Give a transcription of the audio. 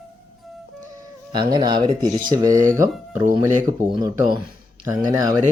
അങ്ങനെ അവർ തിരിച്ച് വേഗം റൂമിലേക്ക് പോന്നു കേട്ടോ. അങ്ങനെ അവർ.